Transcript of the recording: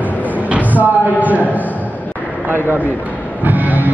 Side chest. Hai, Gabi.